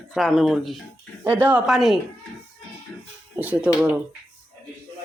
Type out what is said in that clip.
ফার্মে মুরগি। এ দাও পানি, সে তো গরম।